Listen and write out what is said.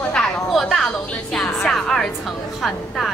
百货大楼的地下2层，很大。